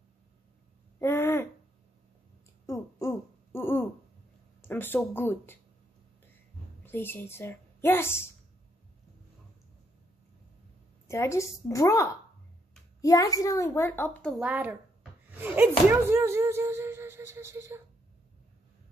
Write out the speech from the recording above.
Ooh, ooh, ooh, ooh. I'm so good. Please say it's there. Yes! Did I just... Bruh! He accidentally went up the ladder. It's 0, 0, 0, 0, 0, 0, 0, 0, 0.